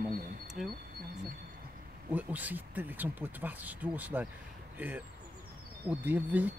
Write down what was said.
Någon gång? Jo, jag har sett det. Och sitter liksom på ett vasstrå sådär. Och det vi